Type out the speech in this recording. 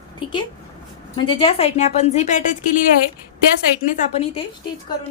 ठीक आहे. म्हणजे ज्या साईडने आपण झीप अटॅच केलेली आहे त्या साईडनेच आपण इथे स्टिच करून.